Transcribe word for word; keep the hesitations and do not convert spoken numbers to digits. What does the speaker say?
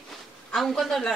Aun cuando la